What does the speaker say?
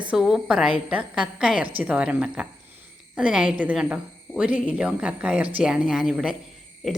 സൂപ്പറായിട്ട് കക്ക ഇറച്ചി തോരൻ വെക്കാം. അതിനായിട്ടിത് കണ്ടോ, 1 കിലോ കക്ക ഇറച്ചിയാണ് ഞാനിവിടെ.